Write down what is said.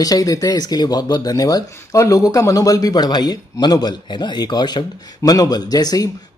हमेशा ही देते हैं, इसके लिए बहुत बहुत धन्यवाद। और लोगों का मनोबल भी बढ़वाइए। मनोबल है ना, एक और शब्द मनोबल। जैसे ही